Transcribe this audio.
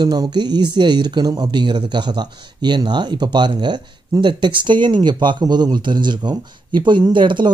நமக்கு ஈஸியாக இருக்கணும் அப்படிங்கிறதுக்காக தான். ஏன்னா இப்போ பாருங்கள், இந்த டெக்ஸ்ட்டையே நீங்கள் பார்க்கும்போது உங்களுக்கு தெரிஞ்சிருக்கும். இப்போ இந்த இடத்துல.